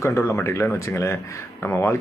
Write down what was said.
Control நம்மகிட்ட இல்லைன்னு வச்சுங்களேன், நம்ம வாழ்க்கை.